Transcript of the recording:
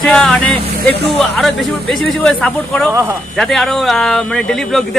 মানে একটু আরো বেশি বেশি বেশি করে সাপোর্ট করো, যাতে আরো মানে ডেলি ব্লগ দিতে।